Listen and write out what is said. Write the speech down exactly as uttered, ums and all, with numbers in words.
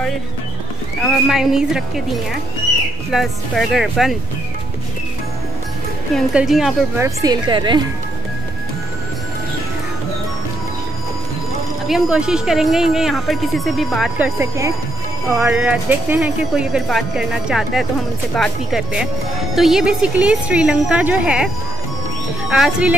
और मायोनीज़ रख के दी हैं, प्लस बर्गर बन। ये अंकल जी यहाँ पर बर्फ़ सेल कर रहे हैं। अभी हम कोशिश करेंगे कि यहाँ पर किसी से भी बात कर सकें और देखते हैं कि कोई अगर बात करना चाहता है तो हम उनसे बात भी करते हैं। तो ये बेसिकली श्रीलंका जो है, श्रीलंका।